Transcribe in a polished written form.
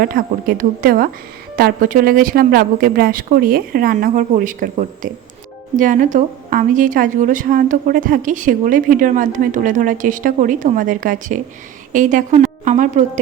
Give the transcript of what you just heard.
ঠাকুরকে ধূপ দেওয়া, তারপর চলে গেছিলাম বাবুকে ব্রাশ করিয়ে রান্নাঘর পরিষ্কার করতে। জানো তো, আমি যেই কাজগুলো সাধারণত করে থাকি সেগুলোই ভিডিওর মাধ্যমে তুলে ধরার চেষ্টা করি তোমাদের কাছে। এই দেখো না, আমার প্রত্যেক।